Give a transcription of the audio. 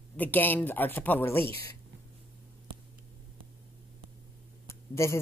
The games are supposed to release. This is